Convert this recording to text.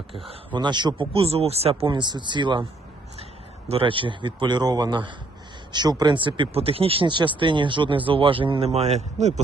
Вона що по кузову вся повністю ціла, до речі, відполірована. Що, в принципі, по технічній частині жодних зауважень немає. Ну і по